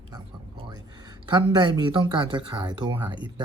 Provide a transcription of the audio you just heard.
หลังฝังพลอย ท่านใดมีต้องการจะขายโทรหาอิด